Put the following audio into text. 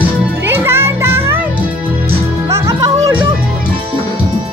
Hindi, dahan-dahan! Baka mahulog!